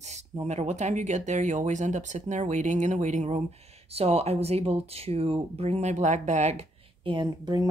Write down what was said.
No matter what time you get there, you always end up sitting there waiting in the waiting room. So I was able to bring my black bag and bring